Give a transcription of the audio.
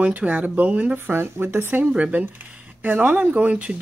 Going to add a bow in the front with the same ribbon, and all I'm going to